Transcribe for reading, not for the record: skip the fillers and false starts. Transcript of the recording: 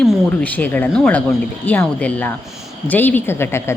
ಮೂರು ವಿಷಯಗಳನ್ನು ಒಳಗೊಂಡಿದೆ. ಯಾವುದೆಲ್ಲ? ಜೈವಿಕ ಘಟಕದ.